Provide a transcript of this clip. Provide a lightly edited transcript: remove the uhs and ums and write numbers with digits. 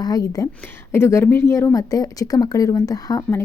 ಇದೆ. ಇದು ಗರ್ಭಿಣಿಯರು ಮತ್ತೆ ಚಿಕ್ಕ ಮಕ್ಕಳಿರುವಂತಹ ಮನೆ.